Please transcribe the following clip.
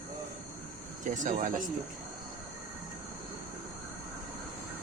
Chesa Walastik.